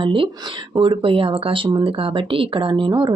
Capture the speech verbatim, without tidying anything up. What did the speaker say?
మళ్ళీ ఊడిపోయే అవకాశం ఉంది కాబట్టి ఇక్కడ నేను.